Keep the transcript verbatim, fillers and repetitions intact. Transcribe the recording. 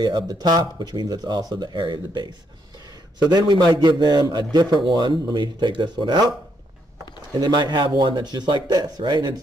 Of the top, which means it's also the area of the base. So then we might give them a different one. Let me take this one out. And they might have one that's just like this, right? And it's